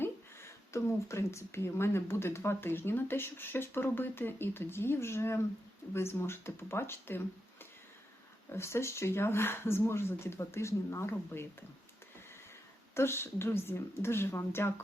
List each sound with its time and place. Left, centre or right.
0.0 s speech: left
8.5 s speech: left
12.9 s speech: left